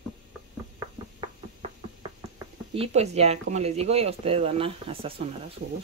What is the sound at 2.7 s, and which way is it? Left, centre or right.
Speech, centre.